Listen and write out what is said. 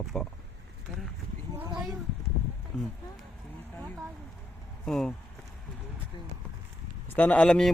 Opo. Tara, ingat tayo. Tayo. Ingat tayo. Oh. Basta na alam niyo.